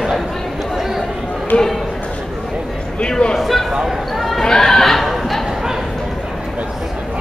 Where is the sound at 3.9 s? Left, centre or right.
Centre.